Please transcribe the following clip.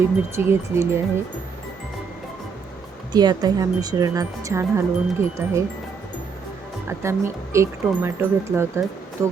मिरची घेतलेली आहे, ती आता ह्या मिश्रणात छान हलवून घेत आहे. आता मी एक टोमॅटो घेतला होता, तो.